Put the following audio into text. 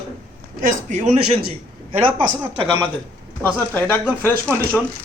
SP 19 ইঞ্চি, এটা 5000 টাকা আমাদের, 5000 টাকা। এটা একদম ফ্রেশ কন্ডিশন।